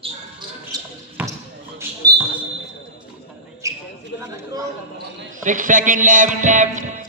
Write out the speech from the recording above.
6 second left.